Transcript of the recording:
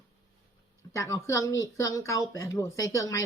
จากเอาเครื่องนี้เครื่องเก่าไปโหลดใส่เครื่องใหม่